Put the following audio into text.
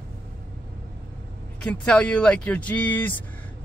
It can tell you like your G's.